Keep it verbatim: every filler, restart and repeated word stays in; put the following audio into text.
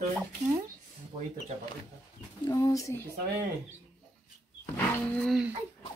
¿Mm? Un pollito chaparrito. No, sí. Aquí está bien. Mm.